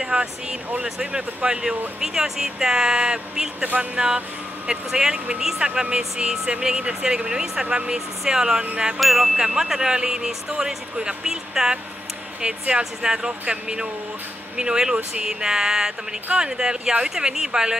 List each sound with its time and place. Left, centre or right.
0.0 s speech: centre
3.6 s speech: right
4.6 s speech: centre
9.0 s chime: centre
9.4 s speech: centre